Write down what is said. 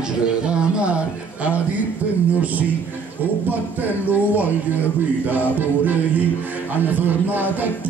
Da mare ha ditto gnorsì, 'o battello voglio guidà pure io, hanno fermato a